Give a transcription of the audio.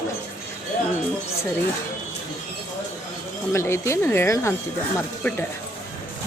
ಸರಿ, ಆಮೇಲೆ ಇದೇನು ಹೇಳೋಣ ಅಂತಿದ್ದೆ, ಮರ್ತ್ಬಿಟ್ಟೆ.